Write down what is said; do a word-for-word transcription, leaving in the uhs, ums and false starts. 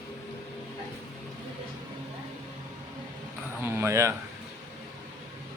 అమ్మయ్యా.